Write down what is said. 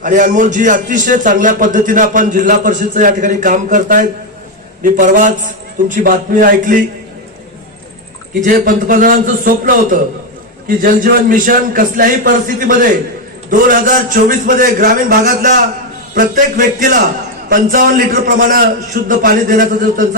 आणि अनमोलजी, अतिशय चांगल्या पद्धतीने आपण जिल्हा परिषदचं या ठिकाणी काम करतायत. मी परवाच तुमची बातमी ऐकली की जे पंतप्रधानांचं स्वप्न होतं की जलजीवन मिशन कसल्याही परिस्थितीमध्ये 2024 मध्ये ग्रामीण भागातल्या प्रत्येक व्यक्तीला 55 लिटर प्रमाणे शुद्ध पाणी देण्याचा जो त्यांचा.